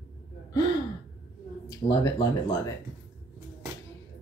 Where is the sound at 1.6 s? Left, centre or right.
Centre.